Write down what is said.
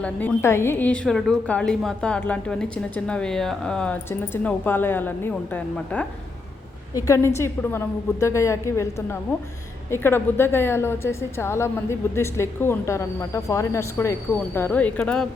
అన్నీ ఉంటాయి. ఈశ్వరుడు, కాళీమాత అట్లాంటివన్నీ చిన్న చిన్న ఉపాలయాలన్నీ ఉంటాయన్నమాట. ఇక్కడ నుంచి ఇప్పుడు మనము బుద్ధగయాకి వెళ్తున్నాము. ఇక్కడ బుద్ధగయాలో వచ్చేసి చాలామంది బుద్ధిస్టులు ఎక్కువ ఉంటారనమాట. ఫారినర్స్ కూడా ఎక్కువ ఉంటారు ఇక్కడ.